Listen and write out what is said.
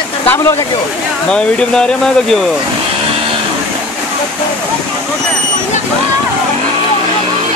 मैं वीडियो बना रहा, मैं क्यों?